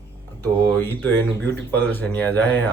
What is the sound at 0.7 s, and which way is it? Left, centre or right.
Speech, centre.